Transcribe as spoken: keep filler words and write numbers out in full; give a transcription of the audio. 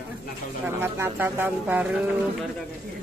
Selamat Natal Tahun Baru.